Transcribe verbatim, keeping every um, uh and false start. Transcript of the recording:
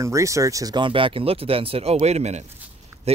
Research has gone back and looked at that and said, oh, wait a minute. They